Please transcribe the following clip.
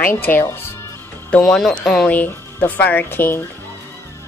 Ninetales, the one and only, the Fire King.